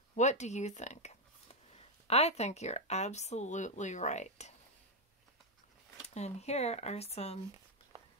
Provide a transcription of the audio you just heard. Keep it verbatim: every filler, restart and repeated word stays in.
What do you think? I think you're absolutely right. And here are some